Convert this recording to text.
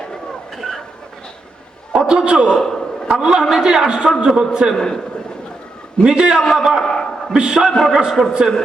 অথচ আল্লাহ নিজেই আশ্চর্য হচ্ছেন, নিজেই আল্লাহ বিস্ময় প্রকাশ করছেন।